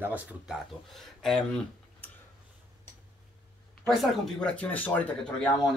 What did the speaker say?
Andava sfruttato. Questa è la configurazione solita che troviamo.